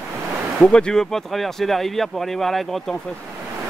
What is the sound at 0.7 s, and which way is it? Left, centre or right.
Speech, centre.